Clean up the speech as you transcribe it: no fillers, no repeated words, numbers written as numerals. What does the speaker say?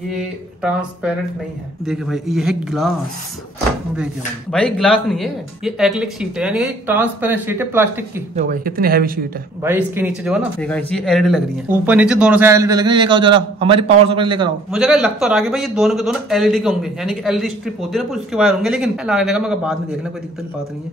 ये ट्रांसपेरेंट नहीं है। देखिए भाई ये है ग्लास, देखिए भाई ग्लास नहीं है, ये एक्रिलिक शीट है, यानी ये ट्रांसपेरेंट शीट है प्लास्टिक की। देखो भाई कितनी हैवी शीट है भाई। इसके नीचे जो है ना देखा ये एलईडी लग रही है, ऊपर नीचे दोनों साइड एलईडी लग रही है। लेकर आओ जरा हमारी पावर सप्लाई लेकर आओ। मुझे क्या लगता रहा कि भाई ये दोनों के दोनों एलईडी के होंगे, यानी कि एलईडी स्ट्रिप होती है ना पूरी, उसके वायर होंगे, लेकिन लगा मैं बाद में देखना, कोई दिक्कत बात नहीं है।